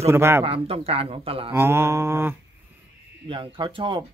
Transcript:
คุณภาพ ความต้องการของตลาด อ๋อ อย่างเขาชอบ